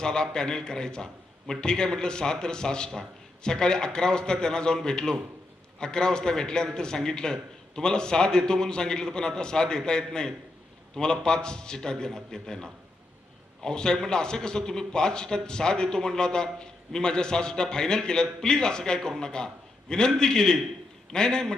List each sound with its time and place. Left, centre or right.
0.0 s a man's voice: centre